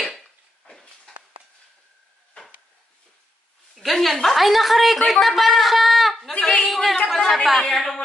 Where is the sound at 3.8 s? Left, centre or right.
Centre.